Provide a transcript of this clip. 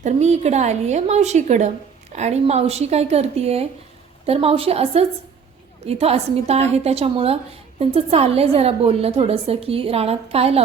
तर मी इकडं आली आहे मावशीकडं आणि मावशी काय करते तर मावशी असंच इथं अस्मिता आहे, त्याच्यामुळं त्यांचं चाललंय जरा बोलणं थोडंसं की रानात काय.